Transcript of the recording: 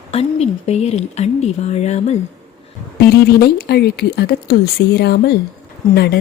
அன்பின் பெயரில் அண்டி வாழாமல், பிரிவினை அழுக்கு அகத்துள் சேராமல்.